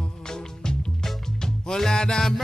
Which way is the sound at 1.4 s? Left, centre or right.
Centre.